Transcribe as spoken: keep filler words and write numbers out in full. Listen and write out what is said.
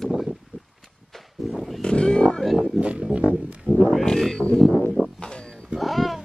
Ready. Stand by.